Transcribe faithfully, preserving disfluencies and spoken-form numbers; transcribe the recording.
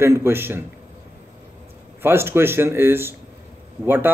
Question. First question is, what